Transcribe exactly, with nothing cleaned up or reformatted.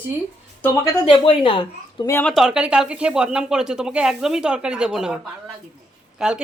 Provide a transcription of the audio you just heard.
তোমাকে তো দেবোই না, তুমি আমার তরকারি কালকে খেয়ে বদনাম করেছো, তোমাকে একদমই তরকারি দেবো না। কালকে।